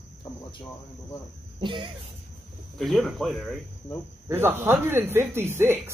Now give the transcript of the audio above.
I'm gonna let y'all handle that. Because you haven't played it, right? Nope. There's 156.